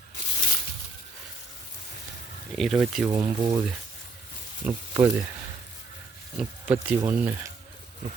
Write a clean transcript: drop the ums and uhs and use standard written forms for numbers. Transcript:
29, 30, 31.